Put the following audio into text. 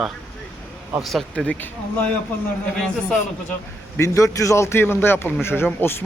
Aksak dedik. Allah yapanlardan razı olsun. Emeğinize sağlık hocam. 1406 yılında yapılmış hocam. Osmanlı.